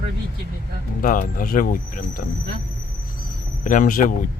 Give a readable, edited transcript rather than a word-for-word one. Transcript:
Правителі, да? Да, живуть прям там. Да? Прям живуть.